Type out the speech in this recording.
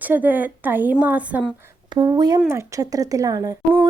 തൈമാസം പൂയം നക്ഷത്രത്തിലാണ്.